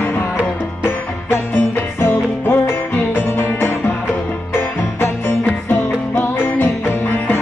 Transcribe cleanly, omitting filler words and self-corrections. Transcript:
Got to get some working. Got to get some money.